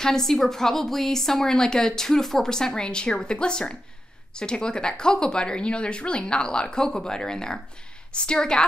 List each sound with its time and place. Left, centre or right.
0.0 s a woman's voice: centre